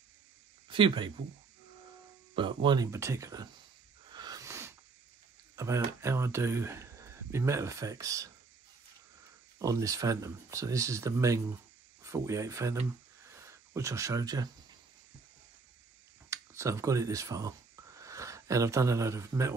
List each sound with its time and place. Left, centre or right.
0.7 s speech: centre
2.3 s speech: centre
4.1 s wheeze: centre
5.6 s speech: centre
9.6 s speech: centre
16.3 s speech: centre